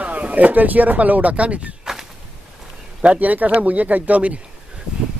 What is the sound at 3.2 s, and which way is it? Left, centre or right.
Speech, right.